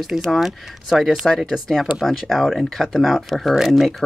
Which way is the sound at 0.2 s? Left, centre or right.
Centre.